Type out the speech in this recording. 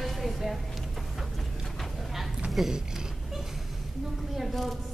Nuclear goats.